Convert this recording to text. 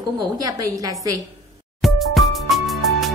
Của ngũ gia bì là gì?